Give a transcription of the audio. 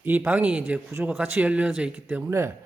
이 방이 이제 구조가 같이 열려져 있기 때문에.